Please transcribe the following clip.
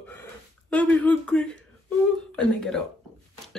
They'll be hungry when they get up.